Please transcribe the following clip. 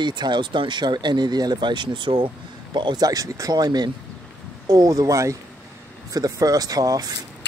Details don't show any of the elevation at all, but I was actually climbing all the way for the first half.